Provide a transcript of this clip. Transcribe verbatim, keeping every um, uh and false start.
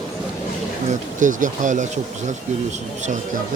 Evet, bu tezgah hala çok güzel görüyorsunuz bu saatlerde.